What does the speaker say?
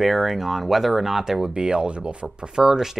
Bearing on whether or not they would be eligible for preferred or